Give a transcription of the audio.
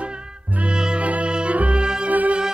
(no speech)